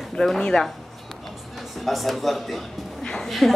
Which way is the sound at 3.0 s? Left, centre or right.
Centre.